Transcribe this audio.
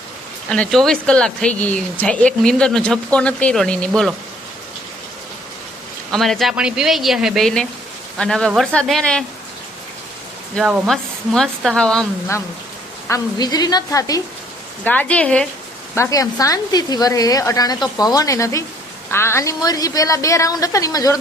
અને 24 કલાક થઈ ગઈ, એક નીંદરનો ઝપકો નથી કર્યો ની. બોલો, અમારે ચા પાણી પીવાઈ ગયા હે બેયને. અને હવે વરસાદ હે ને, જો આવો મસ્ત મસ્ત હાવ આમ આમ આમ વીજળી નથી થતી, ગાજે હે, બાકી આમ શાંતિથી વરે હે. અટાણે તો પવન નથી. આની મોરજી પેલા બે રાઉન્ડ હતા ને એમાં જોરદાર.